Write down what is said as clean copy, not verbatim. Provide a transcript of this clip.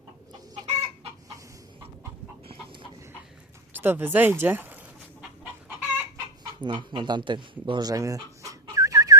Czy to wyzejdzie? No, tamte, Boże.